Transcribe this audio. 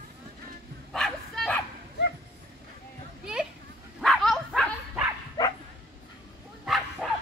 Außen. Geh. Außen.